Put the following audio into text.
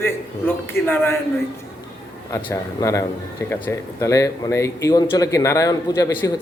লক্ষ্মী নারায়ণ হয়েছে। আচ্ছা, নারায়ণ, ঠিক আছে। তাহলে মানে এই অঞ্চলে কি নারায়ণ পূজা বেশি হতো?